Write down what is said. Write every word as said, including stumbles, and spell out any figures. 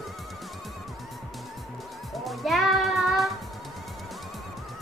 Oya.